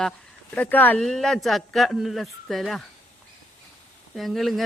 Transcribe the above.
ഇവിടെയൊക്കെ നല്ല ചക്ക ഉള്ള സ്ഥലമാണ്. ഞങ്ങളിങ്ങനെ.